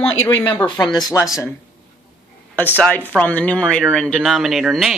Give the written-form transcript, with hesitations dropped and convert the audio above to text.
Want you to remember from this lesson, aside from the numerator and denominator